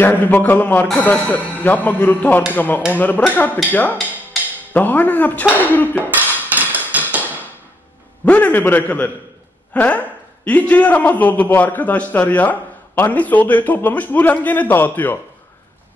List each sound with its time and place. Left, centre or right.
0.0 s a man's voice: left
6.5 s hammer: right
8.3 s a man's voice: left